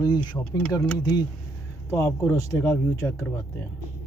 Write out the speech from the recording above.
Shopping करनी थी तो आपको रास्ते का व्यू चेक करवाते हैं।